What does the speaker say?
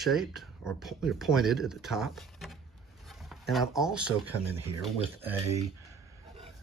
Shaped or pointed at the top. And I've also come in here with a